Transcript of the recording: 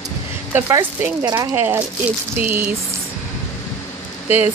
The first thing that I have is this.